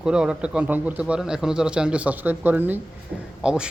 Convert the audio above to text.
করে অর্ডারটা কনফার্ম করতে পারেন। এখনও যারা চ্যানেলটি সাবস্ক্রাইব করেননি, অবশ্যই।